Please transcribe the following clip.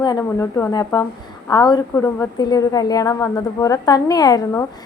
തന്നെ മുന്നോട്ട് പോകുന്നത്. അപ്പം ആ ഒരു കുടുംബത്തിലൊരു കല്യാണം വന്നതുപോലെ തന്നെയായിരുന്നു.